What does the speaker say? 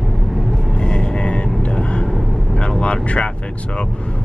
And got a lot of traffic, so.